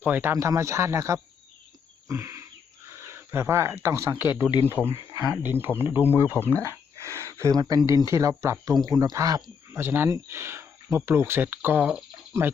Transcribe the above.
ปล่อยตามธรรมชาตินะครับ แต่ว่าต้องสังเกตดูดินผมฮะดินผมดูมือผมนะ คือมันเป็นดินที่เราปรับปรุงคุณภาพ เพราะฉะนั้น เมื่อปลูกเสร็จก็ไม่